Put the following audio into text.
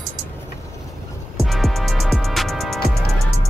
(no speech)